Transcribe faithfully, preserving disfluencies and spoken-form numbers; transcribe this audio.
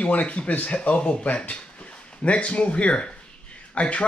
You wanna keep his elbow bent. Next move here. I try.